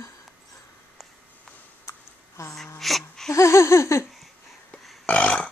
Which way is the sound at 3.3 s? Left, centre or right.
Left.